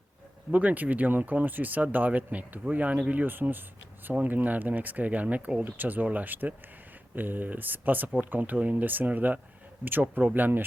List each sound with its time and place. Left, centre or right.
0.5 s speech: right